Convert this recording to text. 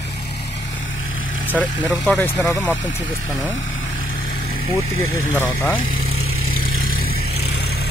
సరే, మిరప తోట వేసిన తర్వాత మొత్తం చూపిస్తాను, పూర్తిగా వేసేసిన తర్వాత.